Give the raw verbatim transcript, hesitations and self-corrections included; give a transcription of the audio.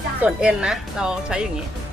ส่วนเอ็นนะ เราใช้อย่างนี้